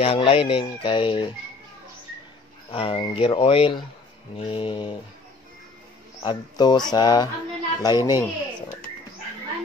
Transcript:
Ang lining kay ang gear oil ni adto sa lining. So,